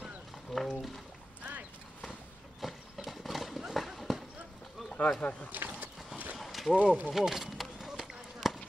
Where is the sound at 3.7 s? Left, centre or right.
Centre.